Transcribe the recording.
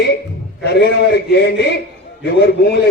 కర్వేన వారికి చేయండి. ఎవరు భూములు.